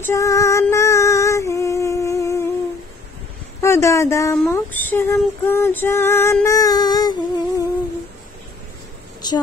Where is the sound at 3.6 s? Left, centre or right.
Centre.